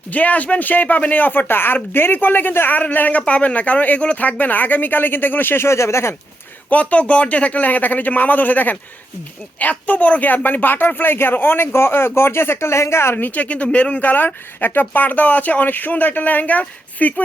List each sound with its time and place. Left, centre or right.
0.1 s speech: left
5.6 s speech: left
6.7 s a man's voice: left
13.1 s speech: left